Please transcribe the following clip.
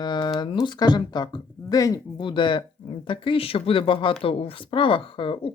Ну, скажімо так, день буде такий, що буде багато у справах. У